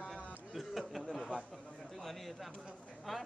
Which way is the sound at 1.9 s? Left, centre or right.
Centre.